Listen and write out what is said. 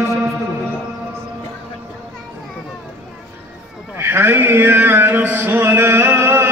حي على الصلاة.